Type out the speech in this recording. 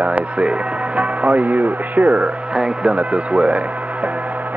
Are you sure Hank done it this way?